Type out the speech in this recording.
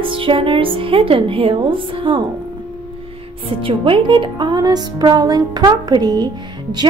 Jenner's Hidden Hills home. Situated on a sprawling property,